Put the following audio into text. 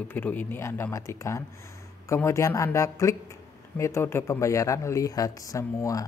Biru ini Anda matikan. Kemudian Anda klik metode pembayaran, lihat semua.